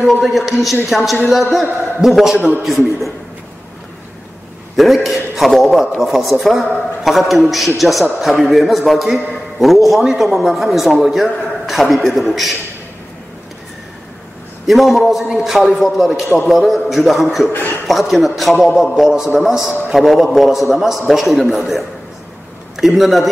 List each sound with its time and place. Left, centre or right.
0.0 s a man's voice: centre
4.7 s a man's voice: centre
14.7 s a man's voice: centre
17.5 s a man's voice: left
17.8 s a man's voice: centre